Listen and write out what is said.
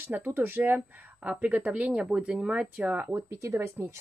Тут уже приготовление будет занимать от 5 до 8 часов.